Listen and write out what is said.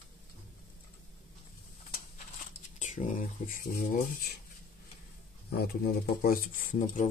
Чего она не хочет залазить? А, тут надо попасть в направление.